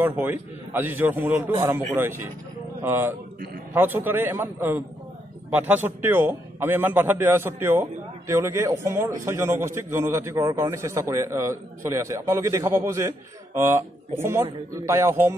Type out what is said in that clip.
হৈ আজি জোৰ সমদলটো আৰম্ভ কৰা হৈছে। ভাৰত চৰকাৰে ইমান বাধা সত্ত্বেও, আমি ইমান বাধা দিয়া সত্ত্বেও তেওঁলোকে অসমৰ ছয় জনগোষ্ঠীক জনজাতি কৰাৰ কাৰণে চেষ্টা কৰে চলি আছে। আপোনালোকে দেখা পাব যে অসমত টাই আহোম।